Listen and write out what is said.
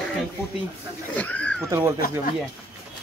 पूती पुतल बोलते हैं इसको, ये है।